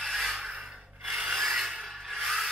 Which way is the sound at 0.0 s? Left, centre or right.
Centre.